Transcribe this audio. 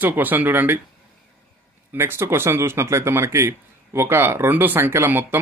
Question చూడండి. Next question చూసినట్లయితే మనకి ఒక రెండు సంఖ్యల మొత్తం.